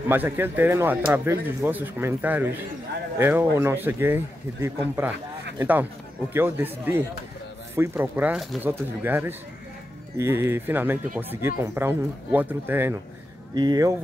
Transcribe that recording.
Mas aquele terreno, através dos vossos comentários, eu não cheguei de comprar. Então, o que eu decidi, fui procurar nos outros lugares e finalmente eu consegui comprar um outro terreno. E eu